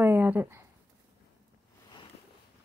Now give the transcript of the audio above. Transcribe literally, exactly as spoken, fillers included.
Away at it.